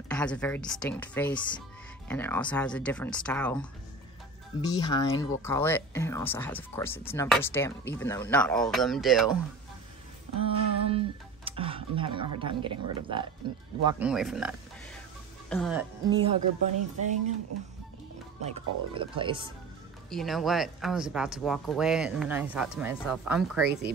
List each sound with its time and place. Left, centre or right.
0.1 s speech: centre
10.4 s music: centre
12.4 s speech: centre
15.5 s speech: centre
16.2 s speech: centre
18.4 s speech: centre
20.1 s speech: centre